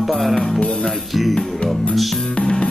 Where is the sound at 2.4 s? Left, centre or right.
Left.